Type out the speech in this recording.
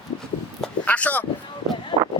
আসো।